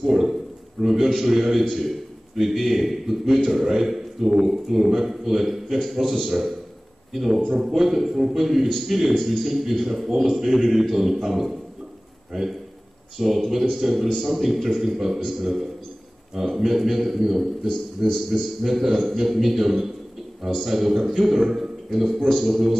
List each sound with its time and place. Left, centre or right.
0.0 s a sound: centre
1.2 s a man's voice: centre
16.3 s a man's voice: centre
17.6 s a man's voice: centre